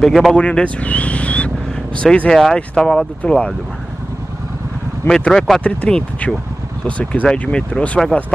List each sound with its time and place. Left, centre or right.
0.0 s speech: centre
0.4 s speech: centre
5.0 s speech: centre
5.6 s speech: centre